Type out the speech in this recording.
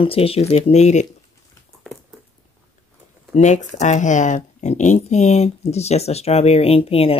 Tissues if needed. Next, I have an ink pen. This is just a strawberry ink pen that